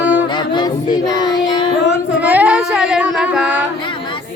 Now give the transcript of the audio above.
ఓం.